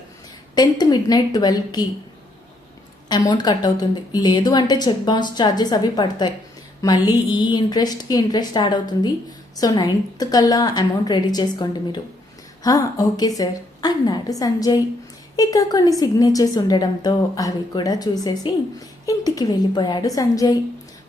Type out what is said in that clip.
10th mid night 12కి amount cut అవుతుంది. లేదు అంటే check bounce charges అవి పడతాయి. మళ్ళీ ఈ ఇంట్రెస్ట్కి ఇంట్రెస్ట్ యాడ్ అవుతుంది. సో 9th కల్లా అమౌంట్ రెడీ చేసుకోండి మీరు. హా, ఓకే సార్ అన్నాడు సంజయ్. ఇక కొన్ని సిగ్నేచర్స్ ఉండడంతో అవి కూడా చూసేసి ఇంటికి వెళ్ళిపోయాడు సంజయ్.